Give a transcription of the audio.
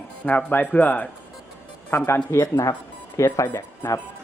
นะครับ ไว้เพื่อ ทำการ test นะครับ test ไฟแบตนะครับ